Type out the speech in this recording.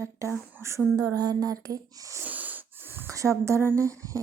একটা সুন্দর হয় না আর কি। সব ধরনের।